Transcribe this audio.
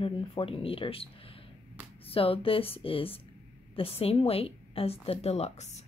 140 meters. So this is the same weight as the Deluxe.